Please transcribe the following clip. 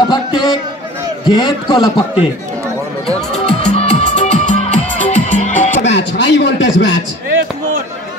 लपक के गेंद को लपक के match, high voltage match.